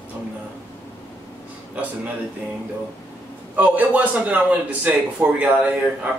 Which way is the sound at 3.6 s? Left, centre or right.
Right.